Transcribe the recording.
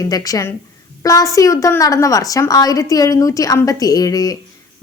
Induction. Plassey യുദ്ധം നടന്ന വർഷം 1757.